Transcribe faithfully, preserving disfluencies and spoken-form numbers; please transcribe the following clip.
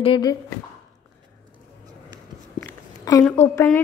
Did it and open it.